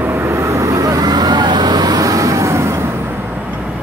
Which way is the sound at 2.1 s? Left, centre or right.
Right.